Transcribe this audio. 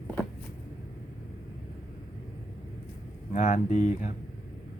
งานดีครับ